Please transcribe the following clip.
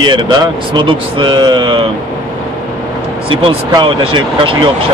Ieri, da? Să mă duc să-i pun să caute așa cu кошелек și.